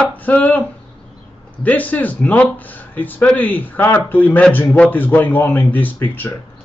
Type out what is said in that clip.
But this is not, it's very hard to imagine what is going on in this picture.